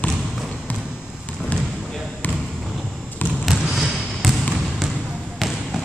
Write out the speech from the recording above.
Yeah.